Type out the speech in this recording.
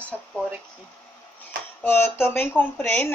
Essa cor aqui. Também comprei,